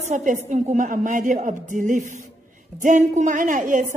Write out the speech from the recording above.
Surface ɗin kuma amma dai of the leaf. Then kuma ana iya.